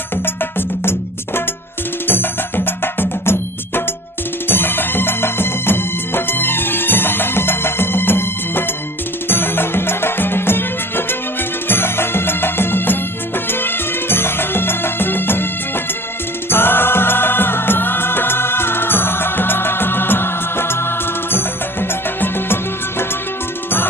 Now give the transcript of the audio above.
(no speech)